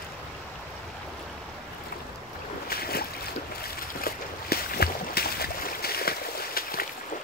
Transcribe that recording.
(no speech)